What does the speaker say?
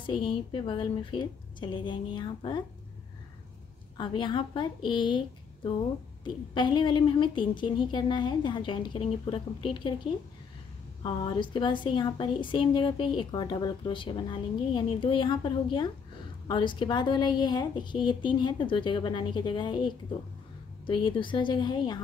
से यहीं पे बगल में फिर चले जाएंगे यहाँ पर। अब यहाँ पर 1 2 3, पहले वाले में हमें 3 चेन ही करना है जहाँ ज्वाइंट करेंगे पूरा कंप्लीट करके। और उसके बाद से यहाँ पर ही सेम जगह पे ही एक और डबल क्रोशिया बना लेंगे, यानी 2 यहाँ पर हो गया। और उसके बाद वाला ये है, देखिए ये 3 है तो 2 जगह बनाने की जगह है, 1 2, तो ये दूसरा जगह है। यहाँ।